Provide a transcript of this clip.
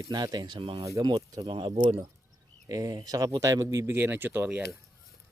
Natin sa mga gamot, sa mga abono. Eh, saka po tayo magbibigay ng tutorial.